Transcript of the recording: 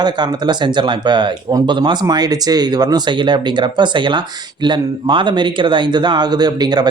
காரணத்தில் செஞ்சிடலாம். இப்போ 9 மாதம் ஆயிடுச்சு, இது வரலும் செய்யலை அப்படிங்கிறப்ப செய்யலாம். இல்லை மாதம் எரிக்கிறது 5 தான் ஆகுது அப்படிங்கிற.